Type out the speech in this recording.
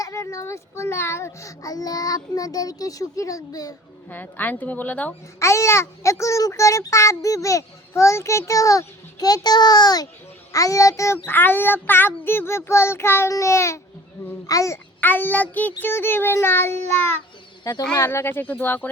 নামাজ পড়লে আল্লাহ আপনাদেরকে সুখী রাখবে। হ্যাঁ, আইন তুমি বলে দাও। আল্লাহ এরকম করে পাপ দিবে, ফল খেতে হয়। আল্লাহ তো আল্লাহ পাপ দিবে ফল খাওয়ালে। আল্লাহ কিছু দিবে না আল্লাহ। তা তোমরা আল্লাহর কাছে একটু দোয়া করে।